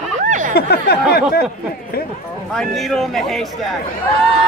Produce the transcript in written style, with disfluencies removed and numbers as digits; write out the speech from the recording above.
My needle in the haystack.